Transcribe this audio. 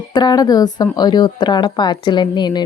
ഉത്രാട ദിവസം ഒരു ഉത്രാട പാച്ചിൽ തന്നെയാണ്.